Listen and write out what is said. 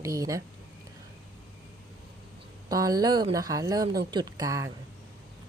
ดีนะ ตอนเริ่มนะคะ เริ่มตรงจุดกลาง